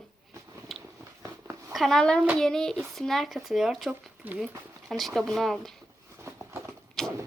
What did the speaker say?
Kanallarıma yeni isimler katılıyor. Çok mutluyum. Yanlışlıkla bunu aldım.